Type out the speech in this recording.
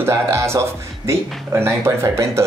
That as of the 9.5.13.